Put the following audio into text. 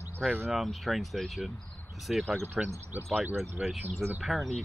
Craven Arms train station to see if I could print the bike reservations, and apparently you